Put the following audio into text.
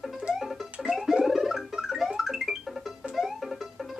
(no speech)